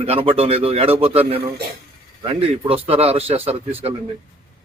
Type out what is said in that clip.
కనపడడం లేదు, ఏడవపోతాను నేను. రండి, ఇప్పుడు వస్తారా, అరెస్ట్ చేస్తారా, తీసుకెళ్ళండి.